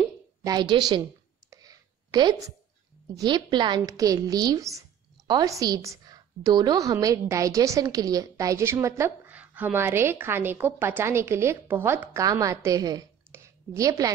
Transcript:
Digestion. Kids, ये plant के leaves और सीड्स दोनों हमें डाइजेशन के लिए, डाइजेशन मतलब हमारे खाने को पचाने के लिए बहुत काम आते हैं। ये प्लांट।